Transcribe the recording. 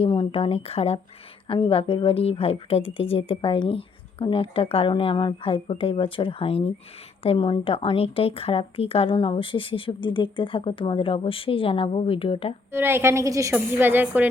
মনটা অনেক খারাপ। আমি বাপের বাড়ি ভাইফোঁটা দিতে যেতে পারিনি, কোনো একটা কারণে আমার ভাইফোঁটা এই বছর হয়নি, তাই মনটা অনেকটাই খারাপ। কী কারণ অবশ্যই শেষ অবধি দেখতে থাকো, তোমাদের অবশ্যই জানাবো ভিডিওটা। তোরা এখানে কিছু সবজি বাজার করে।